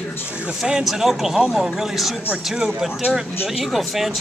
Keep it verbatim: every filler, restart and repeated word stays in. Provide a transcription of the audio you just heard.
The fans in Oklahoma are really super too, but they're, the Eagle fans.